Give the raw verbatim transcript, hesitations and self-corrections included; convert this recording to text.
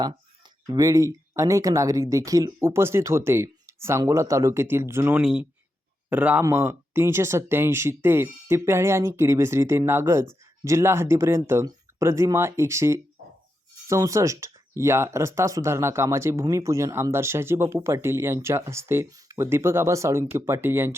वेळी अनेक नागरिक देखील उपस्थित होते. सांगोला तालुक्यातील जुनोनी राम तीनशे सत्याऐंशी ते तिप्प्याळी आणि किडीबेसरी ते नागज जिल्हा हद्दीपर्यंत प्रजिमा एकशे चौसष्ट या रस्ता सुधारणा कामाचे भूमिपूजन आमदार शहाजीबापू पाटील यांच्या हस्ते व दीपक आबा साळुंके पाटील यांच्या.